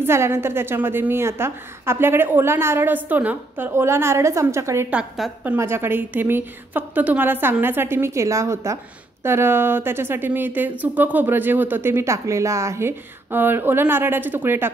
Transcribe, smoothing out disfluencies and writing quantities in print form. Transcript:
झाल्यानंतर त्याच्यामध्ये मी आता आपल्याकडे ओला नारळ असतो ना, तर ओला नारळच आमच्याकडे टाकतात, पण माझ्याकडे इथे मी फक्त तुम्हाला सांगण्यासाठी मी केला होता. तर त्याच्यासाठी मी इथे सुकं खोबरं जे होतं ते मी टाकलेलं आहे. ओला नारळाचे तुकडे.